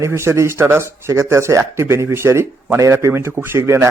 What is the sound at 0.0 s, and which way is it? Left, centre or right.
Speech, right.